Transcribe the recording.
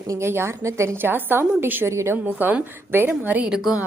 நீங்கள் யாருன்னு தெரிஞ்சா சாமுண்டீஸ்வரியோட முகம் வேற மாதிரி இருக்கும்.